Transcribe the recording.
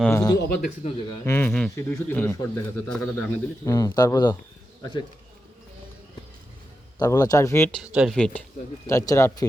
200 over দেখছি না জায়গায়। হুম হুম সেই 200 শর্ট দেখাচ্ছে, তার কাটা ডাঙা দিলে ঠিক আছে। তারপর দাও। আচ্ছা। তারপর 4 fit, 4 fit, 4 4 8 fit.